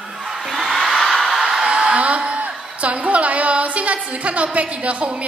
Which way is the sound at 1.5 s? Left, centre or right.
Right.